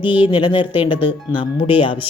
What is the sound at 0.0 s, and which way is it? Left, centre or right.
Speech, centre.